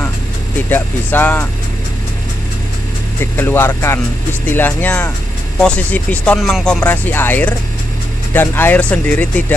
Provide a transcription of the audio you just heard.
Tidak bisa dikeluarkan. Istilahnya posisi piston mengkompresi air dan air sendiri tidak.